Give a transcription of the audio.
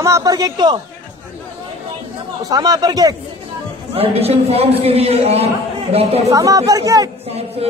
Upper kick तो Usama upper kick. Admission forms के लिए आप राब्ता उसामा अपर किक।